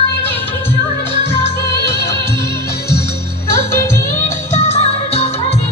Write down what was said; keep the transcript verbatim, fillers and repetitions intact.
দেখি সূর্য। প্রতিদিন তোমার কথা।